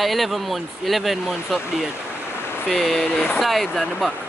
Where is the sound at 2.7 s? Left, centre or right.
Centre.